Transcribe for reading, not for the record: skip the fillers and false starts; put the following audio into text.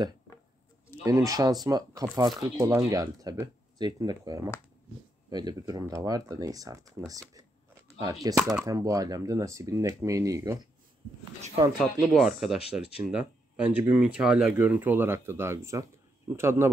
Benim şansıma kapağı kırık olan geldi tabi. Zeytin de koyamam. Böyle bir durum da var da neyse artık nasip. Herkes zaten bu alemde nasibinin ekmeğini yiyor. Çıkan tatlı bu arkadaşlar içinden. Bence Bim'inki hala görüntü olarak da daha güzel. Şimdi tadına